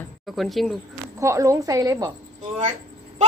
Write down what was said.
คนชิงลูกเคาะลงใส่เลยบอก โอ้ย